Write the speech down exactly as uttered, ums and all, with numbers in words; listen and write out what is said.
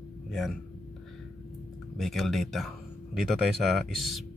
Yan. Vehicle data. Dito tayo sa.